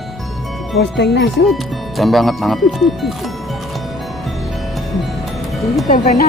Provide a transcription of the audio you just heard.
Posting nasut. Tempe hangat-hangat. Ini tempe.